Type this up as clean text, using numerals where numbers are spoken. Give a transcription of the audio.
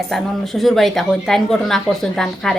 তান অন্য শ্বশুর বাড়ি তখন তাইন ঘটনা করছেন, তান খারে।